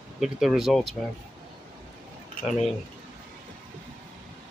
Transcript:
Look at the results, man. I mean,